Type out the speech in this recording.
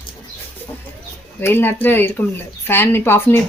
வெயில் நேரத்தில் இருக்க முடியல. ஃபேன் இப்போ ஆஃப் பண்ணி.